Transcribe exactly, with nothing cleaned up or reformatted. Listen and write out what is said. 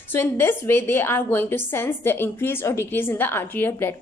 So in this way, they are going to sense the increase or decrease in the arterial blood.